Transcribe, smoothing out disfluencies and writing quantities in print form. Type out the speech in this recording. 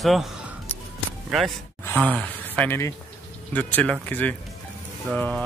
So guys, finally jutchelo kejui. So.